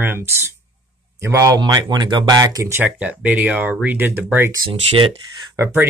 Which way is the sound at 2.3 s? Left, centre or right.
Right.